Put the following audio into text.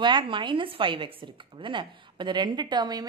Square minus 5x இருக்கு, அப்படிதானே? அப்போ இந்த ரெண்டு டேர்மையுமே.